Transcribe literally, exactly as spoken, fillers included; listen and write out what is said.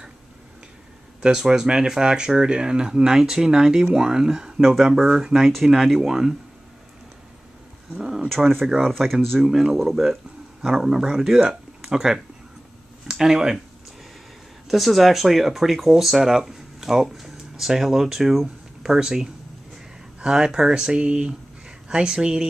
This was manufactured in nineteen ninety-one, November nineteen ninety-one. Uh, I'm trying to figure out if I can zoom in a little bit. I don't remember how to do that. Okay. Anyway, this is actually a pretty cool setup. Oh, say hello to Percy. Hi, Percy. Hi, sweetie.